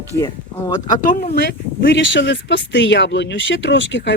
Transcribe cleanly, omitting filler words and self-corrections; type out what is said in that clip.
От. А тому ми вирішили спасти яблуню. Ще трошки хай.